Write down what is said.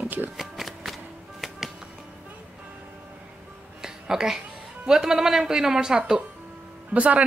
Thank you. Oke, buat teman-teman yang pilih nomor 1, besar.